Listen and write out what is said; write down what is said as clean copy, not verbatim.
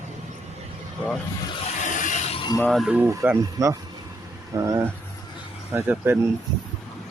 ก็ มาดูกันเนาะ น่าจะเป็น